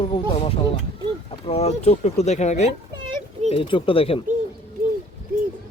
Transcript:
কবুতর মাশাআল্লাহ। আপনারা চোখটা একটু দেখেন আগে, এই যে চোখটা দেখেন।